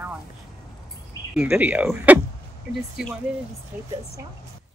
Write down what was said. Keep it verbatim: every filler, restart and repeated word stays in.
Video. Or just, do you want me to just take this down?